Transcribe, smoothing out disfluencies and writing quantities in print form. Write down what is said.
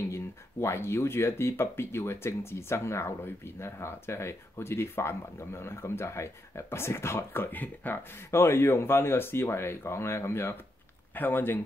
仍然圍繞住一啲不必要嘅政治爭拗裏邊咧嚇，即係好似啲泛民咁樣咧，咁就係不識抬舉嚇。咁我哋要用翻呢個思維嚟講咧，咁樣香港政。